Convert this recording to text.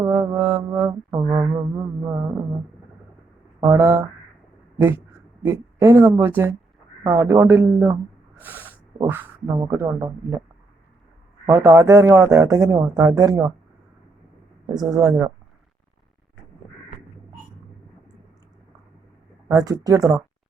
വാ വാ വാ വാ വാ വാ വാ. വാടാ. ദേ ദേ, ഏതിന് സംഭവിച്ചേ? ആ അടി കൊണ്ടില്ലല്ലോ. ഓഹ്, നമുക്കിട്ട് കൊണ്ടോ? ഇല്ല. അവിടെ താഴത്തെ ഇറങ്ങി വാ, താഴത്തേക്ക് ഇറങ്ങി വാ, താഴത്തെ ഇറങ്ങി വാ. സൂസ് വാങ്ങിടാ. ആ ചുറ്റി എടുത്തടാ.